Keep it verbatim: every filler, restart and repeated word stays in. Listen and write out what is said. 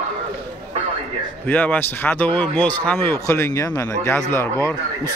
Bu ham mana shu ходовой мост hamma yo'q qilingan, mana gazlar bor.